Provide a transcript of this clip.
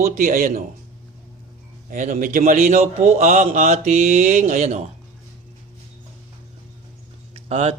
Ayan o. Ayan o, medyo malinaw po ang ating, ayan o. At